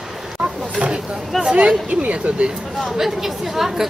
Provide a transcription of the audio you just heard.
Цель и методы. Ви такі всі гарні.